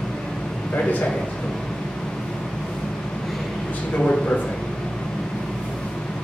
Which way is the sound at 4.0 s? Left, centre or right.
Centre.